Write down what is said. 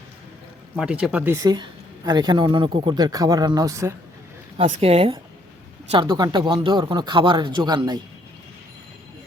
মাটি চেপা দিছি। আর এখানে অন্যান্য কুকুরদের খাবার রান্না হচ্ছে। আজকে চার দোকানটা বন্ধ, ওর কোনো খাবারের জোগান নাই।